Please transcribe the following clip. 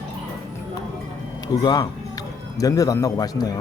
여기가 냄새도 안 나고 맛있네요.